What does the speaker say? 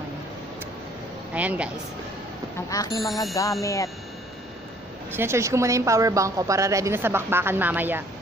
Ayan guys, ang aking mga gamit. Sinacharge ko muna yung power bank ko para ready na sa bakbakan mamaya.